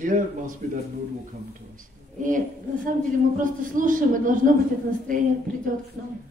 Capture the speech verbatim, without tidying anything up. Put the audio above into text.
Here, must be that mood will come to us. И на самом деле мы просто слушаем, и должно быть, это настроение придет к нам.